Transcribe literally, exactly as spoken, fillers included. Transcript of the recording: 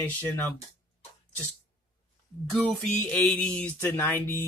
Of just goofy eighties to nineties.